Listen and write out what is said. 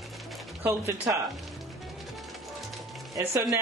Coat the top. And so now